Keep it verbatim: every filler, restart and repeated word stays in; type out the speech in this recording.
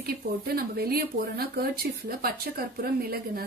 போட்டு நம்ம வெளியே போறோம்னா கர்ச்சீஃப்ல பச்சை கற்பூரம், மிளகு.